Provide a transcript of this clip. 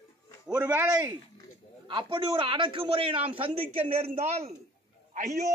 ஒருவேளை அப்படி ஒரு அடக்குமுறையை நாம் சந்திக்க நேர்ந்தால் ஐயோ.